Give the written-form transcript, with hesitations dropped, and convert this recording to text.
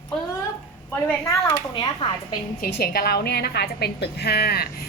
ปึ๊บบริเวณหน้าเราตรงเนี้ยค่ะ จะเป็นเฉียงๆกับเราเนี่ยนะคะ จะเป็นตึก 5